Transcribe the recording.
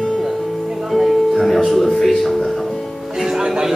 他描述的非常的好。